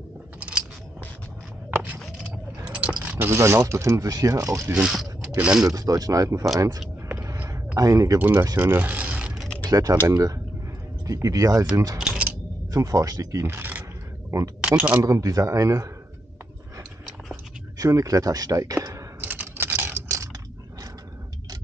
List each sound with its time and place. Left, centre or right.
0.4 s scissors: centre
1.7 s a sound: right
2.6 s a sound: centre
3.2 s speech: right
4.7 s speech: centre
5.7 s speech: right
7.3 s a sound: right
8.2 s speech: right
8.7 s a sound: right
9.7 s speech: right
13.5 s speech: right
15.0 s speech: right
17.7 s speech: right
19.2 s computer keyboard: right